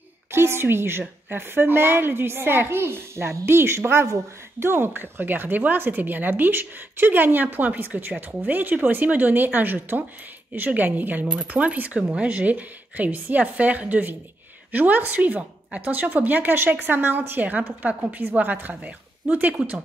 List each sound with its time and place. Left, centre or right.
0.3 s a woman's voice: right